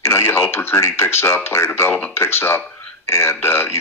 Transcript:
You hope recruiting picks up, player development picks up, and you